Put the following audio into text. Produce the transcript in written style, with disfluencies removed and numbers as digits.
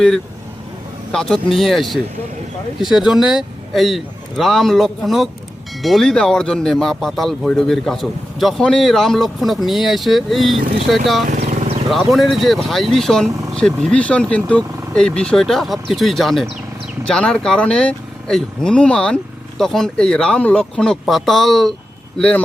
কাছত নিয়ে এসে কিসের জন্যে? এই রাম লক্ষ্মণক বলি দেওয়ার জন্যে মা পাতাল ভৈরবীর কাছে। যখনই রাম লক্ষ্মণক নিয়ে এসে এই বিষয়টা রাবণের যে ভাই বিভীষণ, সে বিভীষণ কিন্তু এই বিষয়টা সব কিছুই জানে। জানার কারণে এই হনুমান তখন এই রাম লক্ষ্মণক পাতালের।